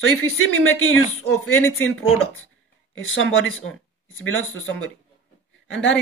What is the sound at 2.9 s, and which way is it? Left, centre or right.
Speech, left.